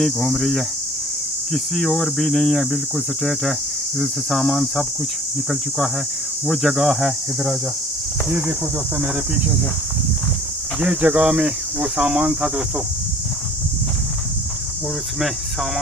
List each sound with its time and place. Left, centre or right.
0.0 s speech: centre
4.0 s speech: centre
6.4 s speech: centre
8.3 s speech: right
10.8 s speech: right